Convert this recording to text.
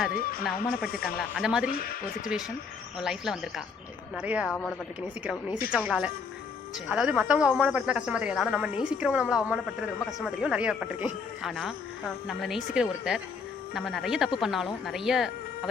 உன்னை அவமானப்படுத்திருக்காங்களா? அந்த மாதிரி ஒரு சுச்சுவேஷன் உன் லைஃப்ல வந்திருக்கா? நிறைய அவமானப்பட்டிருக்கேன் நேசிச்சவங்களால. சரி. அதாவது மத்தவங்க அவமானப்படுத்தினா கஷ்டமா தெரியாது. ஆனா நம்ம நேசிக்கிறவங்க நம்மள அவமானப்படுத்துறது ரொம்ப கஷ்டமா தெரியும். நிறைய பட்டிருக்கேன். ஆனா நம்மளை நேசிக்கிற ஒருத்தர் நம்ம நிறைய தப்பு பண்ணாலும் நிறைய அவர்.